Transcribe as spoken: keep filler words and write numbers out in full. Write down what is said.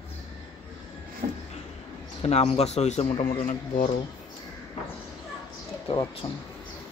এখানে আম গাছ হয়েছে মোটামুটি অনেক বড়, দেখতে পাচ্ছেন।